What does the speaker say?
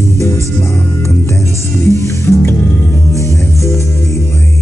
Your smile condense me all in every way.